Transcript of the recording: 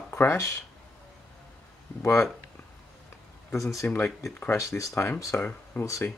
Crash, but doesn't seem like it crashed this time, so we'll see.